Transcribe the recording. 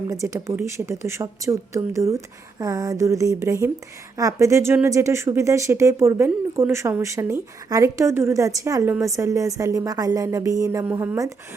আমরা যেটা পড়ি সেটা তো সবচেয়ে উত্তম দুরুদ, দুরুদ ইব্রাহিম। আপনাদের জন্য যেটা সুবিধা সেটাই পড়বেন, কোনো সমস্যা নেই। আরেকটাও দুরুদ আছে, আল্লাহুম্মা সাল্লি ওয়া সাল্লিম আলা নবিয়িনা মুহাম্মদ।